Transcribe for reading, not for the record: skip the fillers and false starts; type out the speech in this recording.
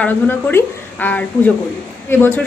আরাধনা করি আর পুজো করি। এবছর।